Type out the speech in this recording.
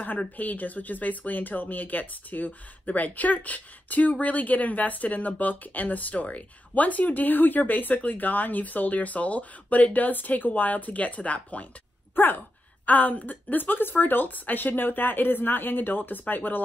100 pages, which is basically until Mia gets to the Red Church, to really get invested in the book and the story. Once you do, you're basically gone, you've sold your soul, but it does take a while to get to that point. Pro. This book is for adults. I should note that it is not young adult, despite what a